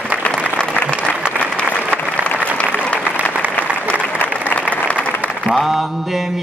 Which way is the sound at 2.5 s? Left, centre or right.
Left.